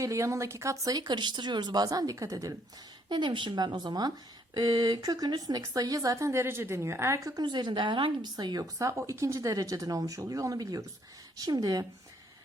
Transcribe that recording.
Ile yanındaki katsayıyı karıştırıyoruz bazen, dikkat edelim. Ne demişim ben o zaman? Kökün üstündeki sayıya zaten derece deniyor. Eğer kökün üzerinde herhangi bir sayı yoksa o ikinci dereceden olmuş oluyor. Onu biliyoruz. Şimdi.